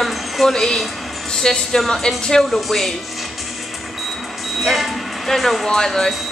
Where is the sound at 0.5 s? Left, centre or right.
Centre.